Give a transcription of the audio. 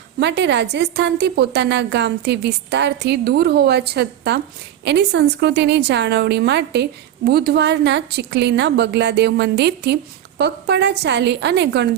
માટે રાજસ્થાનથી પોતાના ગામથી વિસ્તારથી દૂર હોવા છતાં એની સંસ્કૃતિની જાળવણી માટે બુધવારના ચીખલીના બગલાદેવ મંદિરથી પગપાળા ચાલી અને.